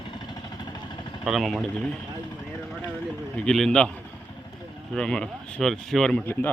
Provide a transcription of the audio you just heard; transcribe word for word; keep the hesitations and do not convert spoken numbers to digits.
ಪ್ರಾರಂಭ ಮಾಡಿದ್ದೀವಿ. ಈಗ ಇಲ್ಲಿಂದ ಶಿವ ಶಿವ ಶ್ರೀವಾರಿ ಮಠದಿಂದ.